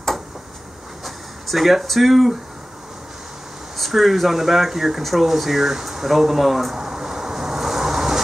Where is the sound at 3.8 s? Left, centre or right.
Centre.